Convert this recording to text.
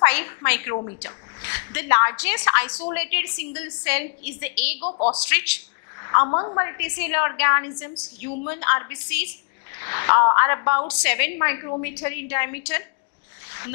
5 micrometer. The largest isolated single cell is the egg of ostrich. Among multicellular organisms, human RBCs are about 7 micrometer in diameter.